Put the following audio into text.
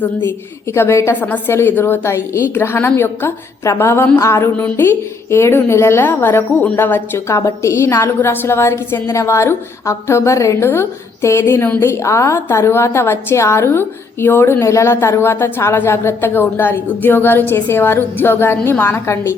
ఇక బయట సమస్యలు ఎదురవుతాయి. ఈ గ్రహణం యొక్క ప్రభావం 6 నుండి 7 నెలల వరకు ఉండవచ్చు. కాబట్టి ఈ 4 రాశుల వారికి చెందిన వారు అక్టోబర్ 2 తేదీ నుండి ఆ తరువాత వచ్చే 6-7 నెలల తరువాత చాలా జాగ్రత్తగా ఉండాలి. ఉద్యోగాలు చేసేవారు ఉద్యోగాన్ని మానకండి.